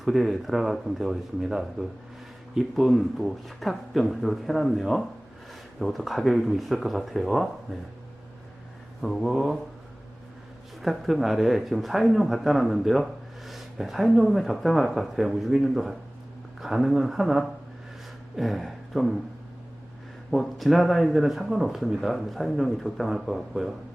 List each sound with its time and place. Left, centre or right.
0.0 s speech: centre
9.0 s speech: centre
10.8 s speech: centre
20.3 s speech: centre